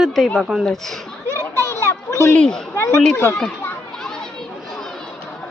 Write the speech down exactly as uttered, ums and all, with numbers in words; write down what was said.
சிறுத்தை பக்கம் வந்தாச்சு. புலி புலி பக்கம்.